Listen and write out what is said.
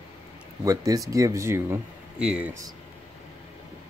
What this gives you is